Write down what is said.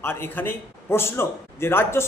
আর এখানেই প্রশ্ন যে রাজ্য